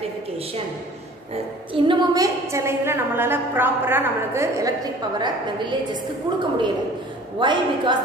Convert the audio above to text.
Electrification. இன்னமுமே சில இதில் நம்மளால் ப்ராப்பராக நம்மளுக்கு எலக்ட்ரிக் பவரை இந்த வில்லேஜஸ்க்கு கொடுக்க முடியலை. Why? Because